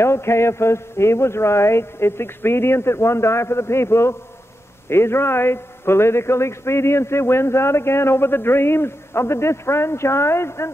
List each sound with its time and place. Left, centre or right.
0.0 s a man's voice: left